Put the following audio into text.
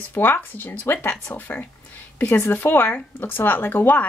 Four oxygens with that sulfur, because the 4 looks a lot like a Y.